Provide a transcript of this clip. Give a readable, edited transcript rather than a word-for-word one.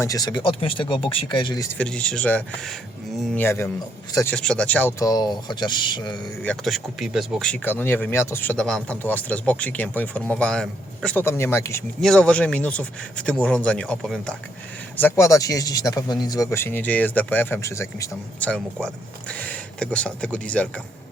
Momencie sobie odpiąć tego boksika, jeżeli stwierdzicie, że nie wiem, no, chcecie sprzedać auto, chociaż jak ktoś kupi bez boksika, no nie wiem, ja to sprzedawałem tamtą Astrę z boksikiem, poinformowałem, zresztą tam nie ma jakichś, nie zauważyłem minusów w tym urządzeniu, opowiem tak. Zakładać, jeździć, na pewno nic złego się nie dzieje z DPF-em czy z jakimś tam całym układem tego dieselka.